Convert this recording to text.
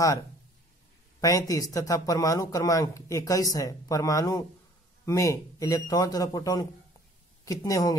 35 तथा परमाणु क्रमांक 21 है। परमाणु में इलेक्ट्रॉन तथा प्रोटॉन कितने होंगे?